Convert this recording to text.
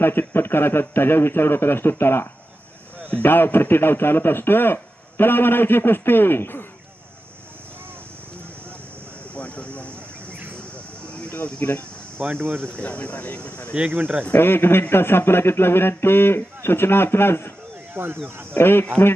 चितपट करायचा त्याच्या विचार डोक्यात असतो. त्याला डाव प्रतिडाव चालत असतो, त्याला म्हणायची कुस्ती. पॉईंट वर एक मिनिट राहील. एक मिनिट संपला तिथला. विनंती, सूचना आपणास, एक मिनिट.